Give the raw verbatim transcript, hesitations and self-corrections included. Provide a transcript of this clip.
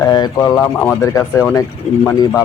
করলাম। আমাদের কাছে অনেক মানে।